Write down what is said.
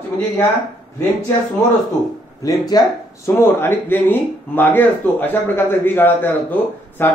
म्हणजे या फ्लेमच्या समोर असतो, फ्लेमच्या समोर आणि फ्लेम ही मागे असतो, अशा प्रकारचा व्ही गाळा तयार होतो.